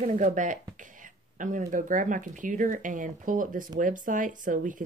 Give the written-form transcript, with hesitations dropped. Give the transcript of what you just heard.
I'm going to go back. I'm going to go grab my computer and pull up this website so we can